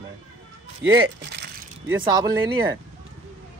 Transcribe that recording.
ये साबुन लेनी है।